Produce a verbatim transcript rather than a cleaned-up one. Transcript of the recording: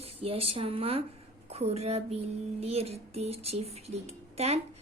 Yaşama kurabilirdi çiftlikten.